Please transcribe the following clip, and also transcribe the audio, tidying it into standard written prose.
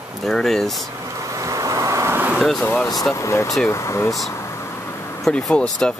There it is. There's a lot of stuff in there too. It was pretty full of stuff.